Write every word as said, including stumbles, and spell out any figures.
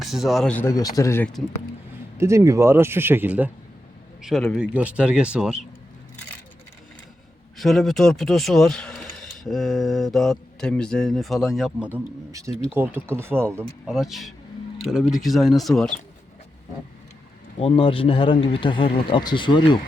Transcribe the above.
Size aracı da gösterecektim. Dediğim gibi araç şu şekilde. Şöyle bir göstergesi var. Şöyle bir torpidosu var. Ee, daha temizliğini falan yapmadım. İşte bir koltuk kılıfı aldım. Araç şöyle bir dikiz aynası var. Onun haricinde herhangi bir teferruat, aksesuar yok.